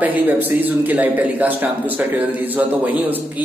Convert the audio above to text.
पहली web series उनकी live telecast नाम की उसका ट्रेलर रिलीज हुआ, तो वहीं उसकी।